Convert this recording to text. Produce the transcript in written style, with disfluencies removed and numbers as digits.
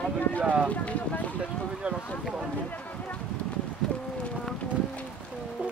Peut-être revenu à l'ancienne forme.